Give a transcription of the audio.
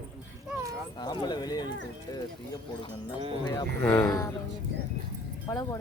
சாம்பலை வெளியே இழுத்து விட்டு தீய போடுங்கன்னா புகையா. கொலை.